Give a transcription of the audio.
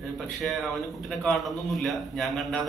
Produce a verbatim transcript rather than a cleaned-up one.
പക്ഷെ അവന് കുട്ടീനെ കാണണമെന്നൊന്നുമില്ല. ഞാൻ കണ്ടാൽ.